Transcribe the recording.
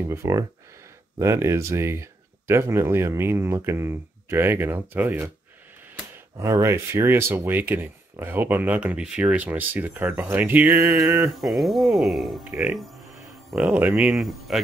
Before. That is a definitely a mean looking dragon, I'll tell you. All right, Furious Awakening. I hope I'm not going to be furious when I see the card behind here. Oh, okay. Well, I mean, I